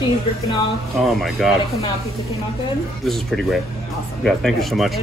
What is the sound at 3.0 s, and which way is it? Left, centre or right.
A man's voice, centre.